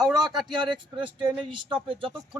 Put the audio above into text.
Howrah Katihar express ট্রেনের stoppage যতক্ষণ।